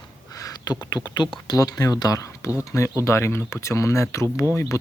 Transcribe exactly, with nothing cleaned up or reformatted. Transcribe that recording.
Тук-тук-тук, плотний удар. Плотний удар именно по цьому, не трубою, бо.